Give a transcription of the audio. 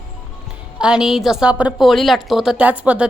आणि जसं आपण पोळी लाटतो तर त्याच पद्धतीने.